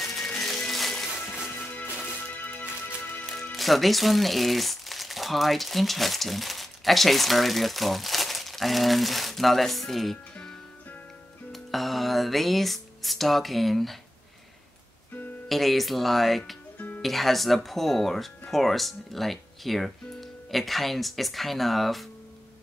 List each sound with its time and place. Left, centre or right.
0.0 s music: centre
1.6 s music: left
3.5 s speech: centre
11.5 s speech: centre
15.4 s speech: centre
16.7 s music: left
17.0 s speech: centre